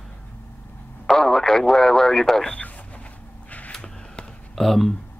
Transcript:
Oh, okay. Where are you based?